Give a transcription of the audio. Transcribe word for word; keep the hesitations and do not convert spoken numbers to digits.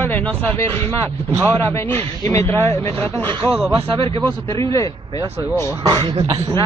No sabés rimar. Ahora vení y me, tra- me tratás de codo. Vas a ver que vos sos terrible. Pedazo de bobo.